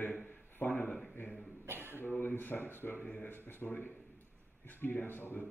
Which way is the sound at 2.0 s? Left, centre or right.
Left.